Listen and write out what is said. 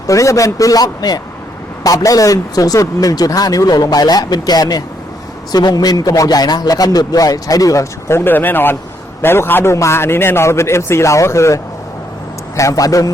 ตัวนี้จะเป็น Pinlock เนี่ย ปรับได้เลยสูงสุด 1.5 นิ้วโหลดลงไปและเป็นแกนเนี่ย16 มิลกระบอกใหญ่นะ แล้วก็หนึบด้วยใช้ดีกว่าโช้คเดิมแน่นอน และลูกค้าดูมาอันนี้แน่นอนว่าเป็น FC เราก็คือ แถมฝาดุม